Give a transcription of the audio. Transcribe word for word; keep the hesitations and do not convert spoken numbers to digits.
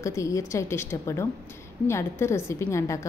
തീർച്ചയായിട്ടും ഇഷ്ടപ്പെടും. ഇനി അടുത്ത റെസിപ്പി ഞാൻ ഉണ്ടാക്കാൻ.